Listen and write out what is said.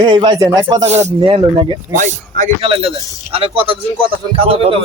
এই ভাইছেন এক কথা করে নিয়ে এলো নাকি? ভাই আগে খেলাইলে দেন, আরে কথা দিছেন, কথা শুন কাজ।